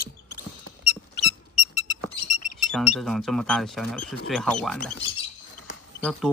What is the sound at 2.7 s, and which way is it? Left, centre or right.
Speech, centre.